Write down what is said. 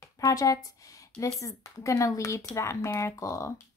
project. This is going to lead to that miracle.